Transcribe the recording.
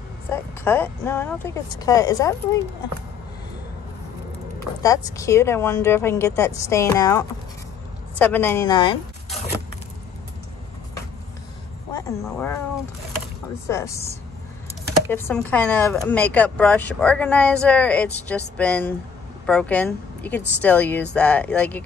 Is that cut? No, I don't think it's cut. Is that like... That's cute. I wonder if I can get that stain out. $7.99. What in the world? What is this? Give some kind of makeup brush organizer. It's just been broken. You could still use that. Like, you